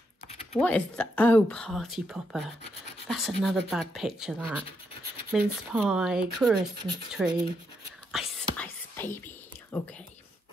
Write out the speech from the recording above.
What is that? Oh, party popper. That's another bad picture, that. Mince pie, Christmas tree, ice, ice baby. Okay.